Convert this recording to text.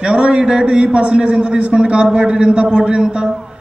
ఎవరో ఈ డైట్ ఈ పర్సంటేజ్ ఎంత తీసుకోండి, కార్బోహైడ్రేట్ ఎంత, ప్రోటీన్ ఎంత.